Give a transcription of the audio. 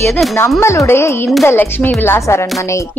நம்மளுடைய இந்த லட்சுமி விலாஸ் அரண்மனை.